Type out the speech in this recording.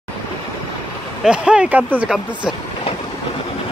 এই কাঁদতেছে কাঁদতেছে।